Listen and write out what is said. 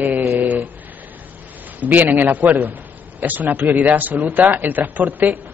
Viene en el acuerdo. Es una prioridad absoluta el transporte.